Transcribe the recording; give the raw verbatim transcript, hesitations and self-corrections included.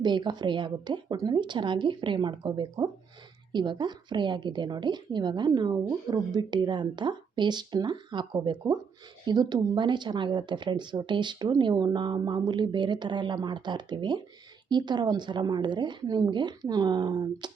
ಬೇಗ ಫ್ರೈ ಆಗುತ್ತೆ. ಒಟ್ಟಿನಲ್ಲಿ ಚೆನ್ನಾಗಿ ಫ್ರೈ ಮಾಡ್ಕೋಬೇಕು. ಇವಾಗ ಫ್ರೈ ಆಗಿದೆ ನೋಡಿ. ಇವಾಗ ನಾವು ರುಬ್ಬಿಟ್ಟಿರೋ ಅಂಥ ಪೇಸ್ಟನ್ನ ಹಾಕ್ಕೋಬೇಕು. ಇದು ತುಂಬಾ ಚೆನ್ನಾಗಿರುತ್ತೆ ಫ್ರೆಂಡ್ಸು ಟೇಸ್ಟು. ನೀವು ನಾ ಮಾಮೂಲಿ ಬೇರೆ ಥರ ಎಲ್ಲ ಮಾಡ್ತಾಯಿರ್ತೀವಿ, ಈ ಥರ ಒಂದು ಸಲ ಮಾಡಿದ್ರೆ ನಿಮಗೆ.